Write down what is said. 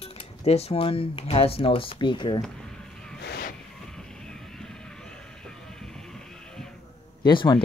This one has no speaker. This one